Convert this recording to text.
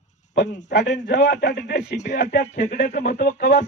पण ताटेन जेव्हा ताटे त्या शिपी त्या खेकड्याचं महत्व कवा.